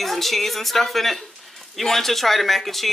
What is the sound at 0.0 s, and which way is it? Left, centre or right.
Speech, centre.